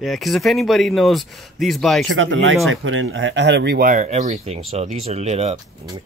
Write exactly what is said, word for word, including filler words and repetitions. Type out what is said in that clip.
Yeah, because if anybody knows these bikes, Check out the lights know, I put in. I, I had to rewire everything, so these are lit up.